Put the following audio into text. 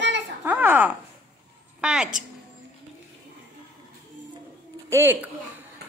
હા, 5, 1.